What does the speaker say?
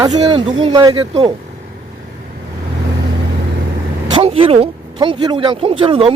나중에는 누군가에게 또 턴키로 그냥 통째로.